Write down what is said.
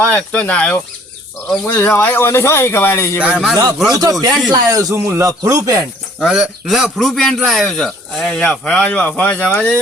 એક તો ના આવ્યો. મને શું અહીં ખબર છે? લફડું તો પેન્ટ લાવ્યો છું હું, લફડું પેન્ટ. અરે, લફડું પેન્ટ લાવ્યો છે. અરે લફડા જ વફડા જવા દે.